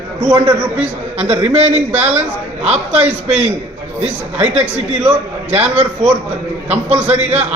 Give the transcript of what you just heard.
200 rupees and the remaining balance APTA is paying. This hitech సిటీలో జనవరి 4th కంపల్సరీగా.